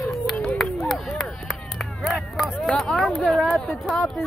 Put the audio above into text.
The arms are up, the top is.